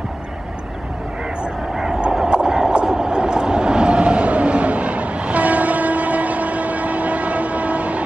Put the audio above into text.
(no speech)